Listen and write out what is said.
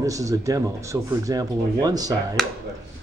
This is a demo. So for example, on one side,